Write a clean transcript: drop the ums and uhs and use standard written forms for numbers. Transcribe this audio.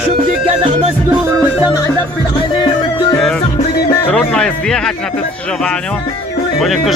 Trudno jest wjechać na tym skrzyżowaniu, bo niektórzy